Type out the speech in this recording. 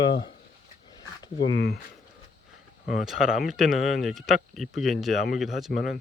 조금 잘 아물 때는 이렇게 딱 이쁘게 이제 아물기도 하지만은.